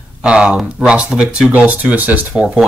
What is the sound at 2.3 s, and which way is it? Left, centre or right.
Speech, centre.